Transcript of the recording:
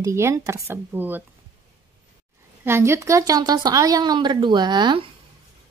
Gradien tersebut. Lanjut ke contoh soal yang nomor 2.